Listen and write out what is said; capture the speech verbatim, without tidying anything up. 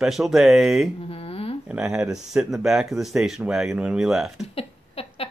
Special day, Mm-hmm. and I had to sit in the back of the station wagon when we left.